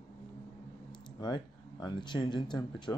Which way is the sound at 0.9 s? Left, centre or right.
Centre.